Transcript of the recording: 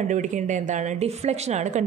കണ്ടുപിടിക്കേണ്ടത് എന്താണ്? ഡിഫ്ലക്ഷൻ ആണ്.